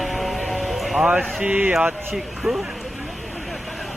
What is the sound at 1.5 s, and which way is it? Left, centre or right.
Speech, right.